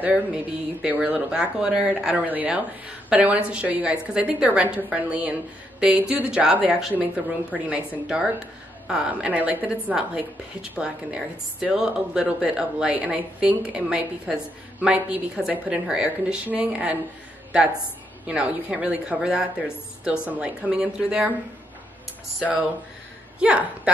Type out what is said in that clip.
Maybe they were a little backordered, I don't really know. But I wanted to show you guys because I think they're renter friendly and they do the job. They actually make the room pretty nice and dark. And I like that it's not like pitch black in there. It's still a little bit of light. And I think it might be because I put in her air conditioning, and that's, you know, you can't really cover that. There's still some light coming in through there. So yeah,